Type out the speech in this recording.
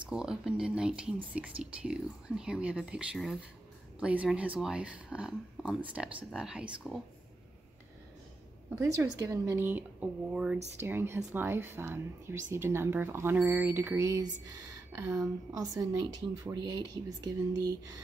School opened in 1962, and here we have a picture of Blaser and his wife on the steps of that high school. Blaser was given many awards during his life. He received a number of honorary degrees. Also in 1948, he was given the